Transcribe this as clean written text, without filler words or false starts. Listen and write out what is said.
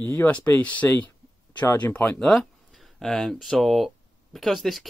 USB-C charging point there. So because this